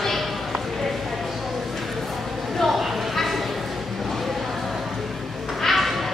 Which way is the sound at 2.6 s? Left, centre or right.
Centre.